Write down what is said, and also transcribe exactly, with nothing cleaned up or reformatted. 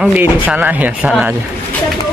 Di sana ya, sana aja.